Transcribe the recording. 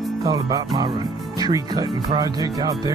Thought about my tree cutting project out there.